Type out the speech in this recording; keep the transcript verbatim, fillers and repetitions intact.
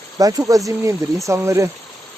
Ben çok azimliyimdir. İnsanları